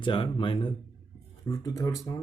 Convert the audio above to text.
4 minus root two whole square.